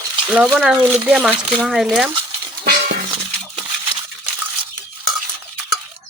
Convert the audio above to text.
লবণ আর হলুদ দিয়ে মাছটি মাখাইলাম।